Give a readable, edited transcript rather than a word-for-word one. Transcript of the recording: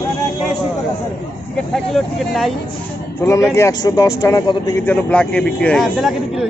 Ticket থাকলেও ticket নাই। শুনলাম নাকি 110টা না কত টিকিট যেন ব্ল্যাকে বিক্রি হয়ে গেছে। ব্ল্যাকে বিক্রি।